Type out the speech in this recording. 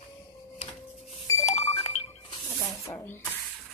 Okay, sorry.